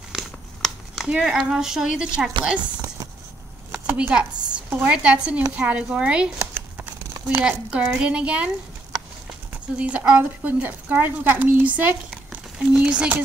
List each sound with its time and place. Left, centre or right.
0.1 s a sound: centre
1.0 s a woman's voice: centre
3.8 s a woman's voice: centre
6.5 s crumpling: right
7.2 s a woman's voice: centre
9.5 s speech: centre